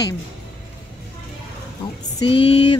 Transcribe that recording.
Don't see